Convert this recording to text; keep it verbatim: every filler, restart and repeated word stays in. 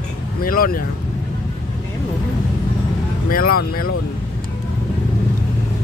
Melon ya. Melon. Melon, melon.